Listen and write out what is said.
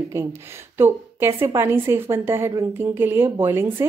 तो कैसे पानी सेफ बनता है ड्रिंकिंग के लिए? बॉइलिंग से।